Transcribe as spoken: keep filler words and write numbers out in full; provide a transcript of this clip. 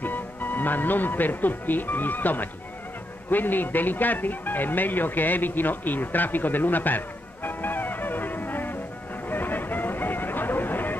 Ma non per tutti gli stomaci. Quelli delicati è meglio che evitino il traffico del Luna Park.